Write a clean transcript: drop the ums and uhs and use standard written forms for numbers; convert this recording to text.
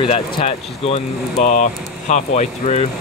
That tat, she's gone halfway through.